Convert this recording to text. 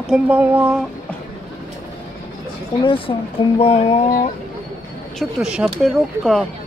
こんばんは。お姉さん、こんばんは。ちょっと喋ろっか。